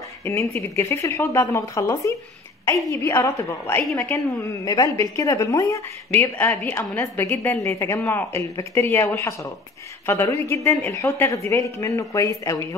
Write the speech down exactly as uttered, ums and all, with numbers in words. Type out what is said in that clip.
ان انت بتجففي الحوض بعد ما بتخلصي. اي بيئة رطبه واي مكان مبلبل كده بالمية بيبقى بيئة مناسبة جدا لتجمع البكتيريا والحشرات، فضروري جدا الحوض تاخدي بالك منه كويس قوي.